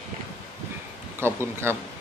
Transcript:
ขอบคุณครับ